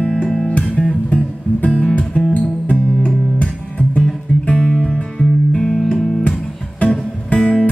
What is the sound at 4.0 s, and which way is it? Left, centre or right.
Music, left.